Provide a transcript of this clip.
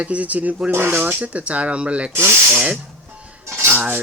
KG চিনির পরিমাণ দেওয়া আছে, তো 4 আমরা লিখলাম এর। আর